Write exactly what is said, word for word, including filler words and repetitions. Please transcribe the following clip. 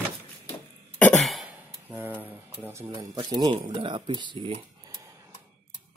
Nah, kalau yang sembilan puluh empat ini udah habis sih.